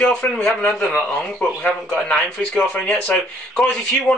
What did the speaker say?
Girlfriend, we haven't had them that long, but we haven't got a name for his girlfriend yet. So, guys, if you want